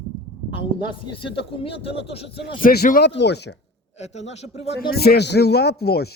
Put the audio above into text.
А у нас є всі документи на те, що це наша Це жила площа. Це наша приватна Це жила площа.